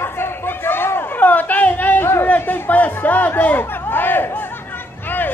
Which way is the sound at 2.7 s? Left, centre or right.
Left.